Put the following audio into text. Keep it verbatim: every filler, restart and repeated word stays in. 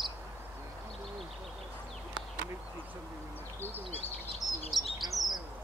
Yeah, I believe that that's, you might take somebody with my shoulder away, towards the Cantwell.